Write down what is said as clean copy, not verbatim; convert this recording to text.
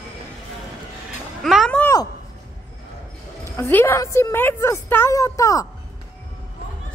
Мамо! Взимам си мед за стаята!